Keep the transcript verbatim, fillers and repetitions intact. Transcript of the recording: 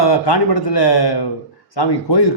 காணிமடத்தில் சாமி கோயில்.